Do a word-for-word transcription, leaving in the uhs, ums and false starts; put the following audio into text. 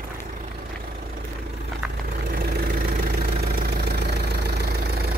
(no speech)